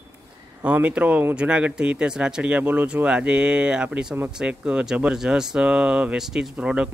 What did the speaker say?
હા મિત્રો, હું જુનાગઢથી હિતેશ રાછડિયા બોલું છું. આજે આપણી સમક્ષ એક જબરજસ્ત વેસ્ટીજ પ્રોડક્ટ.